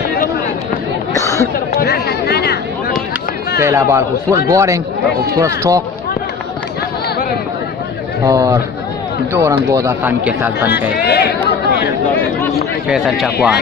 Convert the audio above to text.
पहला बॉल खूबसूरत बॉलिंग और खूबसूरत स्ट्रोक और 2 रन बहुत आसानी के साथ बन गए फैसल चकवाल।